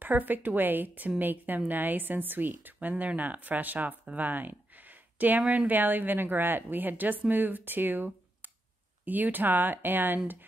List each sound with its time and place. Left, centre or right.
0.0 s a woman's voice: right
4.0 s a sound: right
5.7 s a woman's voice: right